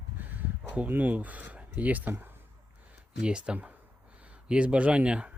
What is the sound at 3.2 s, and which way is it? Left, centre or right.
Speech, centre.